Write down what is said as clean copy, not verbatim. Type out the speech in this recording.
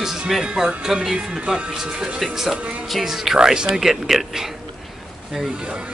This is Manic Bart coming to you from the bunker. Says that thing's up. Jesus Christ, I get it. There you go.